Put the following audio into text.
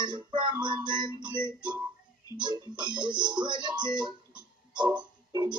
Permanently discredited.